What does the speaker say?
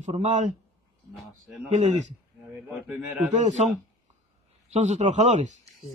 Informal. No sé, no. ¿Qué les dice? Por primera Ustedes son sus trabajadores.